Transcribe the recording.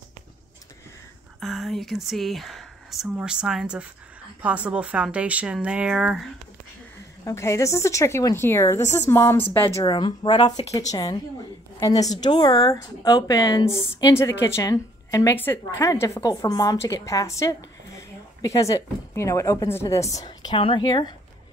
You can see some more signs of possible foundation there. Okay, this is a tricky one here. This is Mom's bedroom right off the kitchen. And this door opens into the kitchen and makes it kind of difficult for Mom to get past it because it, you know, it opens into this counter here.